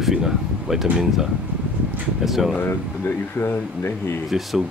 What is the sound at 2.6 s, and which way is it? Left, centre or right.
Speech, left.